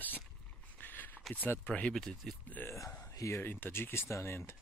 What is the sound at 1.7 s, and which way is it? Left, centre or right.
Speech, centre.